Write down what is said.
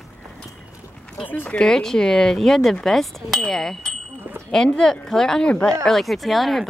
This is Gertrude. You had the best hair. And the color on her butt, or like her tail on her butt.